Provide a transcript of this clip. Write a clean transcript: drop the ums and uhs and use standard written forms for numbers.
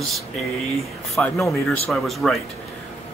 A 5mm, so I was right.